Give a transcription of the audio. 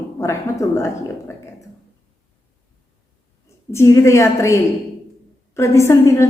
വറഹ്മത്തുള്ളാഹി വബറകാതുഹു. ജീവിതയാത്രയിൽ പ്രതിസന്ധികൾ.